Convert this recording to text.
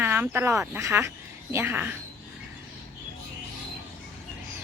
ำตลอดนะคะ เนี่ยค่ะ